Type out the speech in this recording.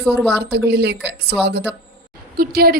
4 വാർത്തകളിലേക്ക് സ്വാഗതം. കുറ്റ്യാടി.